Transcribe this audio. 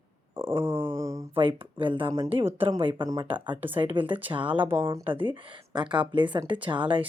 వైపు వెళ్దామండి. ఉత్తరం వైపు అనమాట. అటు సైడ్ వెళ్తే చాలా బాగుంటుంది. నాకు ఆ ప్లేస్ అంటే చాలా ఇష్టం.